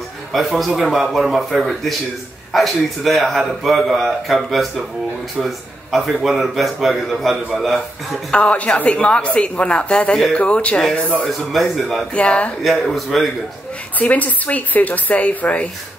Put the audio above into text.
But if I'm talking about one of my favourite dishes, actually today I had a burger at Camp Bestival, which was, I think, one of the best burgers I've had in my life. Oh, do you know, I think Mark's eaten one out there. They look gorgeous. Yeah, no, it's amazing. Like, yeah, it was really good. So you into sweet food or savoury?